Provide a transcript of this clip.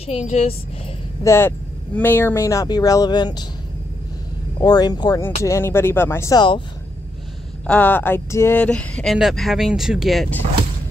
Changes that may or may not be relevant or important to anybody but myself. I did end up having to get